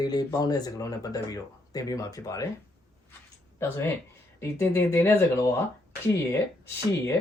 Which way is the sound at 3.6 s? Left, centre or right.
Centre.